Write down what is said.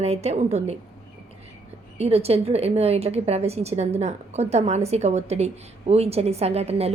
అయితే ఉంటుంది. ఈరోజు చంద్రుడు 8వ ఇంట్లోకి ప్రవేశించినందున కొంత మానసిక ఒత్తిడి, ఊహించని సంఘటనలు.